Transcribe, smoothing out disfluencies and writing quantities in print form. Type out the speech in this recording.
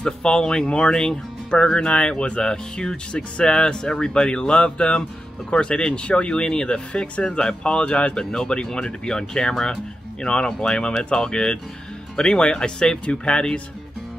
The following morning, burger night was a huge success. Everybody loved them. Of course, I didn't show you any of the fixings. I apologize, but nobody wanted to be on camera. You know, I don't blame them. It's all good. But anyway, I saved 2 patties.